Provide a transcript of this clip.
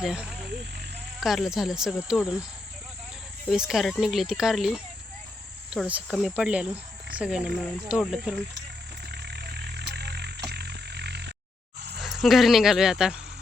कारलं झालं सगळं तोडून. 20 कॅरेट निघली ती कारली, थोडंसं कमी पडलेलं, सगळ्यांनी मिळून तोडलं फिरून. घरी निघालोय आता.